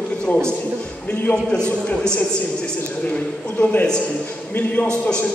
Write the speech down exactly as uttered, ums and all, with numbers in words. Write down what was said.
Петровській мільйон п'ятсот п'ятдесят сім тисяч гривень, у Донецькій мільйон сто шістдесят.